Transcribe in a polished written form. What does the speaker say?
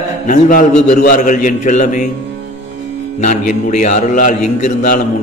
நல்வாழ்வு பெறுவார்கள் என் செல்லமே. நான் என்னுடைய அருளால் எங்கிருந்தாலும் உன்